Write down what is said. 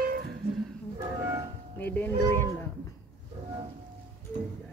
May duyan-duyan ba?